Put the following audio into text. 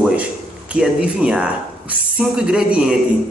Que adivinhar os 5 ingredientes.